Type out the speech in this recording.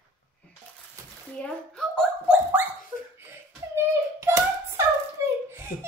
Here. Oh. And I got something.